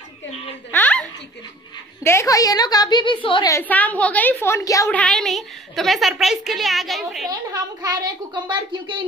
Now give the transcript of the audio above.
हाँ? देखो ये लोग अभी भी सो रहे हैं, शाम हो गई, फोन किया उठाए नहीं, तो मैं सरप्राइज के लिए आ गई। फ्रेंड हम खा रहे हैं कुकम्बर क्योंकि।